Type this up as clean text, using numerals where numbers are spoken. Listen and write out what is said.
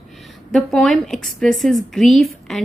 The poem expresses grief and